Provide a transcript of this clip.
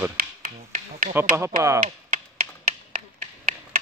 Hopa, hopa.